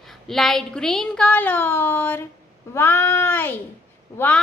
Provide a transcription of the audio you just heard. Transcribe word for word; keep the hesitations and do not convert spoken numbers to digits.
Light green color. Y. Y.